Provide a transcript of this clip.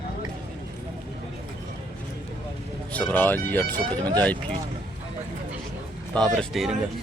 Swaraj G 855 IP، power steering.